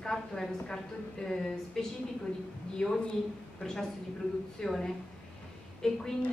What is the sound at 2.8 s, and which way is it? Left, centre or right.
Music, centre.